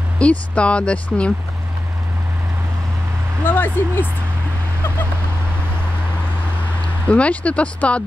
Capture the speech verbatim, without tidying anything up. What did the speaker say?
И стадо с ним. Глава семейства. Значит, это стадо.